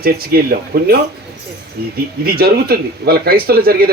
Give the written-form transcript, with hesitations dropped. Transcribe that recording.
చర్చికి వెళ్ళాం, పుణ్యం ఇది జరుగుతుంది. ఇవాళ క్రైస్తవులు జరిగేది.